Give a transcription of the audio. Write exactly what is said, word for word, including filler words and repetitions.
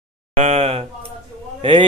হ্যাঁ, এই।